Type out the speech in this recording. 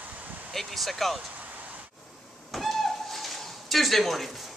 AP Psychology. Tuesday morning.